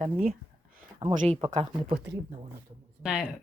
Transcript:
Там є. А може, їй поки не потрібно воно тому. Знаю.